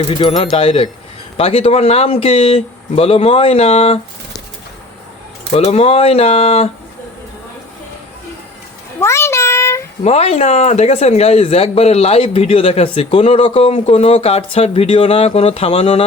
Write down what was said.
Video না, direct. পাখি তোমার নাম কি? বলো ময়না, বলো ময়না, ময়না। ময়না। দেখেছেন গাইজ, একবারে লাইভ ভিডিও দেখাচ্ছি, কোনো রকম কোনো কাটছাট ভিডিও না, কোনো থামানো না।